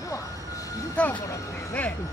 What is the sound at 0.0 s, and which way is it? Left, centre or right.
Music, left.